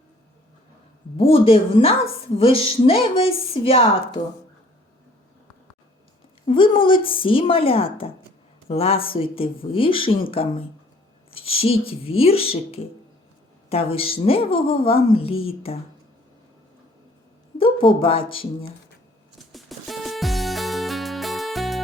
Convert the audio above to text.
Буде в нас вишневе свято. Ви молодці, малята, ласуйте вишеньками, вчіть віршики та вишневого вам літа. До побачення!